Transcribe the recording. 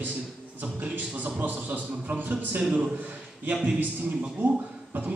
Количество запросов, собственно, к фронтенд серверу я привести не могу, потому